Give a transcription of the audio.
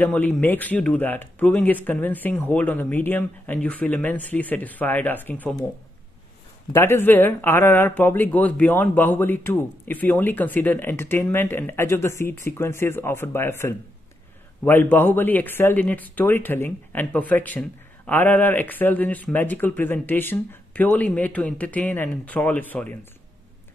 Rajamouli makes you do that, proving his convincing hold on the medium, and you feel immensely satisfied asking for more. That is where RRR probably goes beyond Baahubali 2 if we only consider entertainment and edge-of-the-seat sequences offered by a film. While Baahubali excelled in its storytelling and perfection, RRR excels in its magical presentation, purely made to entertain and enthrall its audience.